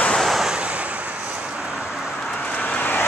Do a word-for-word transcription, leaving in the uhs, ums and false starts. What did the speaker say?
(no speech)